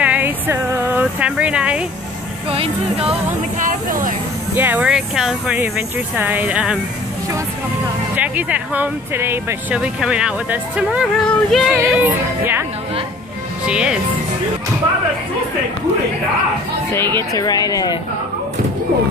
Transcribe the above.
Guys, so Tambry and I going to go on the Caterpillar. Yeah, we're at California Adventure Side. She wants to go on the Caterpillar. Jackie's at home today, but she'll be coming out with us tomorrow. Yay! Yeah. I know that. She is. So you get to ride a